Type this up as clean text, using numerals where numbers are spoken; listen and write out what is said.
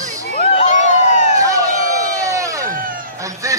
Come on! And this